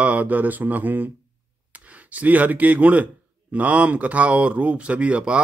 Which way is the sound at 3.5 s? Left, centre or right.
Right.